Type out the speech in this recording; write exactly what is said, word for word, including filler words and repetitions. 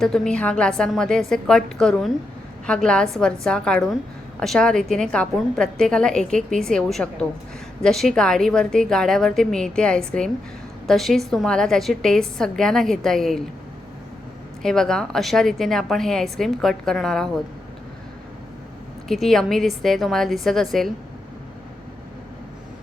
तर तुम्ही ह्या ग्लासांमध्ये असे कट करून हा ग्लास वरचा काढून अशा रीतीने कापून प्रत्येकाला एक एक पीस येऊ शकतो. जशी गाडीवरती गाड्यावरती मिळते आईस्क्रीम तशीच तुम्हाला त्याची टेस्ट सगळ्यांना घेता येईल. हे बघा, अशा रीतीने आपण हे ice cream cut करणार आहोत. किती यम्मी दिसते, तुम्हाला दिसत असेल.